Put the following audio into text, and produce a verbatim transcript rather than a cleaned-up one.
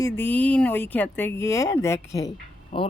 দিন ওই খেতে গিয়ে দেখে। ও।